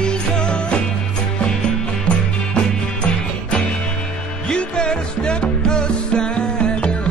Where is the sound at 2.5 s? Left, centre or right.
Left.